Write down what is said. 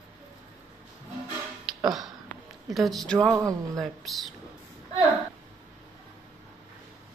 Let's draw our lips.